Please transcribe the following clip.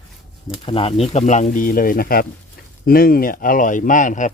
ในขนาดนี้กำลังดีเลยนะครับ นึ่งเนี่ยอร่อยมากนะครับ